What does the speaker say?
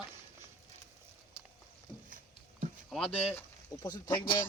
আমাদের উপস্থিত থাকবেন।